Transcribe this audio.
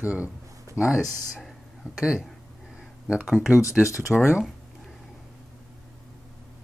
Nice. Okay, that concludes this tutorial.